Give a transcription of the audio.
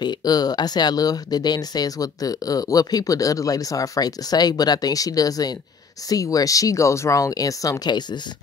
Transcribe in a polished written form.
I say I love that Danny says what people the other ladies are afraid to say, but I think she doesn't see where she goes wrong in some cases.